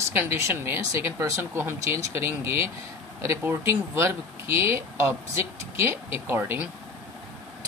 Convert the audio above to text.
इस कंडीशन में second person को हम चेंज करेंगे रिपोर्टिंग वर्ब के ऑब्जेक्ट के अकॉर्डिंग।